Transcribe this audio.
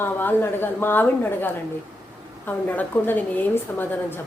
వాళ్ళని అడగాలి, మా ఆవిడని అడగాలండి. ఆవిడని అడగకుండా నేను ఏమి సమాధానం చెప్పను.